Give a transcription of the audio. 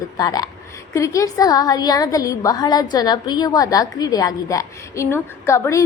Cricket ಸಹ ಹರಿಯಾಣದಲ್ಲಿ ಬಹಳ ಜನಪ್ರಿಯವಾದ ಕ್ರೀಡೆಯಾಗಿದೆ. ಇನ್ನು ಕಬಡ್ಡಿ.